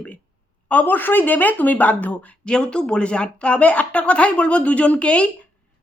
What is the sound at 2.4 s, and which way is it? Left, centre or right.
Speech, left.